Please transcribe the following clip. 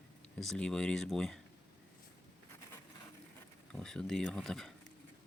З лівою різьбою. Ось сюди його так.